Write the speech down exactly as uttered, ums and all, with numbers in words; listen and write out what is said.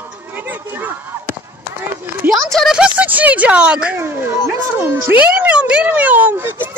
Yan tarafa sıçrayacak. Nasıl olmuş? Bilmiyorum, bilmiyorum.